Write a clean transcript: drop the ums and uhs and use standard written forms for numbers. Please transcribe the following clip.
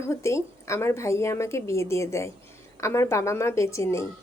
হতেই আমার ভাইয়া আমাকে বিয়ে দিয়ে দেয়। আমার বাবা মা বেঁচে নেই।